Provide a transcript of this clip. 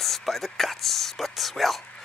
by the cats. But, well,